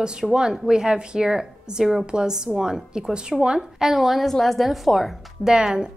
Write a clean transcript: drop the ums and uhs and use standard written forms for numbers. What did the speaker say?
To 1, we have here 0 plus 1 equals to 1, and 1 is less than 4. Then